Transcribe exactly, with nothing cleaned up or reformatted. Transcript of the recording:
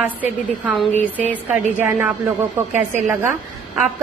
से भी दिखाऊंगी इसे, इसका डिजाइन आप लोगों को कैसे लगा। आपका।